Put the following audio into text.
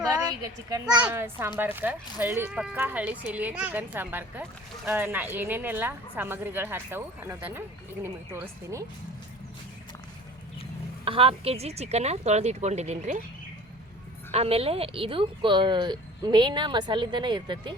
ಬರ್ರಿ, ಈಗ ಚಿಕನ್ ಸಾಂಬಾರ್ಕ, ಹಳ್ಳಿ ಪಕ್ಕಾ ಹಳ್ಳಿ ಶೈಲಿಯ ಚಿಕನ್ ಸಾಂಬಾರ್ಕ ನಾ ಏನೇನೆಲ್ಲ ಸಾಮಗ್ರಿಗಳು ಹಾಕ್ತಾವು ಅನ್ನೋದನ್ನು ಈಗ ನಿಮಗೆ ತೋರಿಸ್ತೀನಿ. Half KG ಚಿಕನ ತೊಳೆದಿಟ್ಕೊಂಡಿದ್ದೀನಿ ರೀ. ಆಮೇಲೆ ಇದು ಮೇನ ಮಸಾಲೆದನ ಇರ್ತೈತಿ.